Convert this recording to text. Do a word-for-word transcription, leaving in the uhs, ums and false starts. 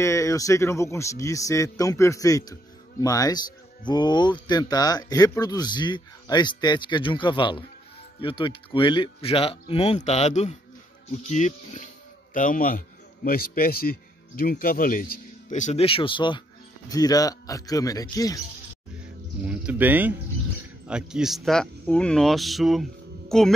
Eu sei que eu não vou conseguir ser tão perfeito, mas vou tentar reproduzir a estética de um cavalo. Eu tô aqui com ele já montado, o que tá uma, uma espécie de um cavalete. Pessoal, deixa eu só virar a câmera aqui. Muito bem, aqui está o nosso começo.